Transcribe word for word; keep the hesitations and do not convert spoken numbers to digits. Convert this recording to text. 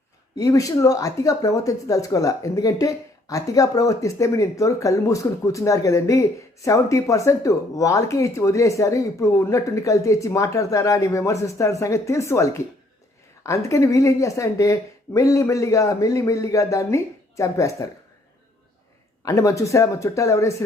ఈ విషయంలో అతిగా ప్రవర్తించదలుచుకోవాలా. ఎందుకంటే అతిగా ప్రవర్తిస్తే మీరు ఇంతవరకు కళ్ళు మూసుకుని కూర్చున్నారు కదండి, సెవెంటీ పర్సెంట్ వాళ్ళకే ఇచ్చి వదిలేశారు, ఇప్పుడు ఉన్నట్టుండి కళ్ళు తెచ్చి మాట్లాడతారా అని విమర్శిస్తారని సంగతి తెలుసు వాళ్ళకి. అందుకని వీళ్ళు ఏం చేస్తారంటే మెల్లి మెల్లిగా మెల్లి మెల్లిగా దాన్ని చంపేస్తారు. అంటే మనం చూసారా, మన చుట్టాలు ఎవరైనా సరే.